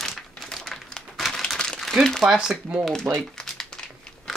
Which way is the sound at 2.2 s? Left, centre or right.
Centre.